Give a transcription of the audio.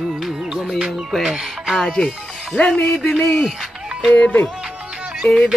Wɔn yɛn kɔ agye. Let me be me, ebe, ebe.